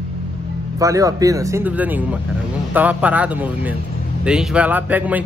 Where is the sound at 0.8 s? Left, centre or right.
Centre.